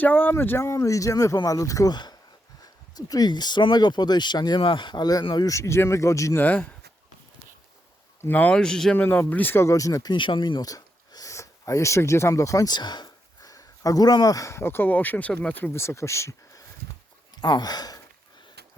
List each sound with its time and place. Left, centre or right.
0.0 s speech: left
1.9 s speech: left
5.5 s speech: left
6.3 s speech: left
8.2 s speech: left
8.5 s speech: centre
9.0 s speech: centre
9.6 s speech: left
10.1 s speech: left
10.6 s a sound: left
12.6 s speech: left
15.7 s speech: left
17.3 s speech: left